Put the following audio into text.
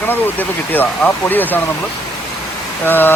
കിണർ കുത്തിയപ്പോൾ കിട്ടിയതാണ്. ആ പൊടി വെച്ചാണ് നമ്മൾ.